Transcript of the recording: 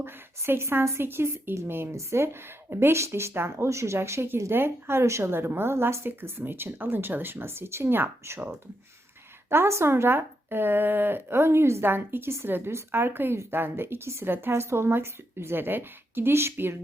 88 ilmeğimizi 5 dişten oluşacak şekilde haroşalarımı lastik kısmı için, alın çalışması için yapmış oldum. Daha sonra ön yüzden 2 sıra düz, arka yüzden de 2 sıra ters olmak üzere gidiş bir.